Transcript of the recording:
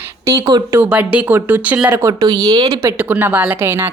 Tea కొట్టు, బడ్డీ కొట్టు, చిల్లర కొట్టు ఏది పెట్టుకున్న వాళ్ళకైనా.